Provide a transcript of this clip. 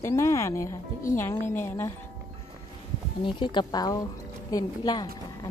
แต่หน้าเนี่ยค่ะ จักอีหยังแน่ๆ นะ อันนี้คือกระเป๋าเล่นกีฬาค่ะ อัน